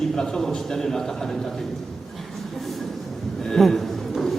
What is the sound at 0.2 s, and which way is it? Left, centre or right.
A man's voice, centre.